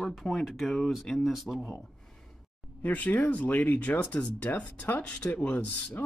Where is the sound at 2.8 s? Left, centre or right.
Left.